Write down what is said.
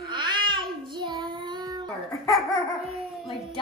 I jump. Like.